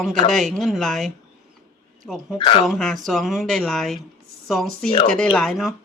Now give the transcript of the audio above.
ก็ได้เงินหลาย ออก62 52ได้หลาย24ก็ได้หลายเนาะ